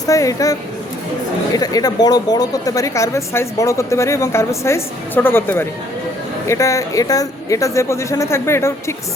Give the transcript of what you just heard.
এটা এটা এটা বড় বড় করতে পারি, কার্ভের সাইজ বড় করতে পারি এবং কার্ভের সাইজ ছোট করতে পারি। এটা এটা এটা যে পজিশনে থাকবে, এটাও ঠিক।